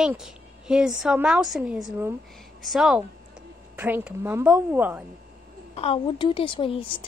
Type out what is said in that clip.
Think he's a mouse in his room, so prank Mumbo run. I will do this when he's